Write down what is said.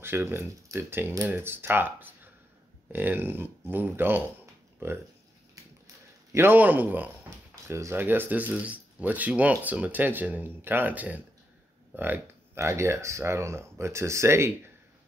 Should have been 15 minutes tops and moved on. But you don't want to move on because I guess this is what you want, some attention and content. I guess. I don't know. But to say